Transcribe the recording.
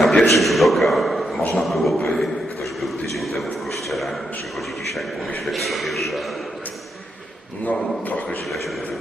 Na pierwszy rzut oka można byłoby, ktoś był tydzień temu w kościele, przychodzi dzisiaj, pomyśleć sobie, że no trochę źle się.